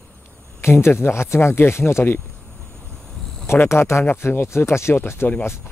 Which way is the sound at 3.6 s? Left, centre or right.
Left.